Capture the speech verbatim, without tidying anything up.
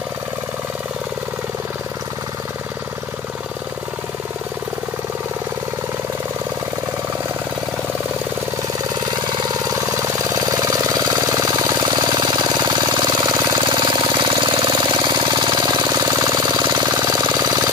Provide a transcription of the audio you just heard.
(no speech)